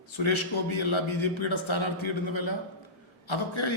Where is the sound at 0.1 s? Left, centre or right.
Left.